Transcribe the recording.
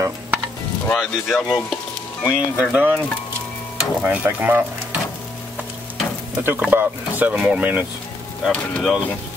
All right, these Diablo wings are done. Go ahead and take them out. It took about 7 more minutes after the other one.